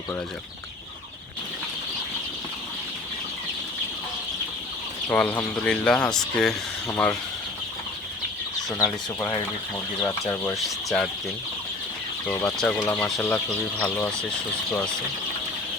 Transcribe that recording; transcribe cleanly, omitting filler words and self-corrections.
করা যাক। তো আলহামদুলিল্লাহ, আজকে আমার সোনালি সুপার হাইব্রিড মুরগির বাচ্চার বয়স 4 দিন। তো বাচ্চাগুলো মাশাআল্লাহ খুবই ভালো আছে, সুস্থ আছে।